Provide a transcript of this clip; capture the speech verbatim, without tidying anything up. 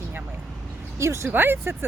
І вживається це.